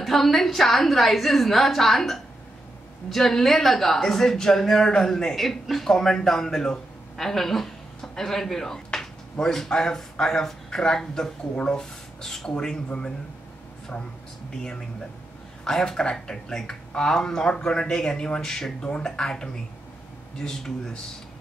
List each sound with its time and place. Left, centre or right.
0.0 s a woman's voice: centre
14.5 s speech: centre